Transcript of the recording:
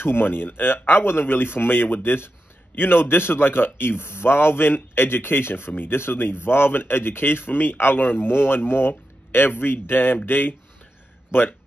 Money. And I wasn't really familiar with this. You know, this is like an evolving education for me. This is an evolving education for me. I learn more and more every damn day. But